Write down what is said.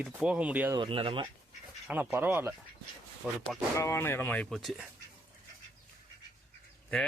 இது போக முடியாத ஒரு நிலைமை. ஆனால் பரவாயில்ல, ஒரு பக்காவான இடம் ஆகிப்போச்சு.